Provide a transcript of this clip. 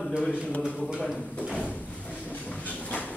Для вирішення даного клопотання.